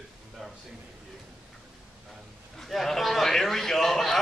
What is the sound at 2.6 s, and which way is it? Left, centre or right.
A man's voice, centre.